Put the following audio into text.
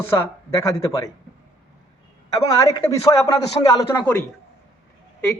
দেখা দিতে পারে। এবং আরেকটা বিষয় আপনাদের সঙ্গে আলোচনা করি, এই।